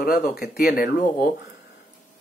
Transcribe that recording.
Dorado que tiene luego.